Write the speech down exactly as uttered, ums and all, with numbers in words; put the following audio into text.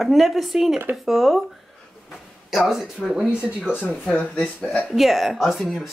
I've never seen it before. Yeah, I was expecting, when you said you got something for this bit, Yeah. I was thinking of a